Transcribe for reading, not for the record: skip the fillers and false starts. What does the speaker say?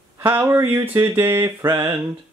How are you today, friend?